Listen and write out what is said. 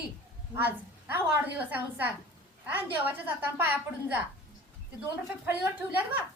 आज हा वाढदिवस आहे म्हणून सांग. हा, देवाच्या जाताना पाया पडून जा. ते 2 रुपये फळीवर ठेवल्यात बा.